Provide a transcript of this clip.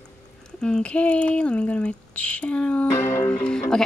Okay, let me go to my channel. Okay,